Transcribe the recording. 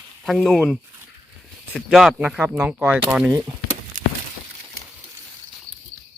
ทั้งนูน สุดยอดนะครับ น้องกอยกอนี้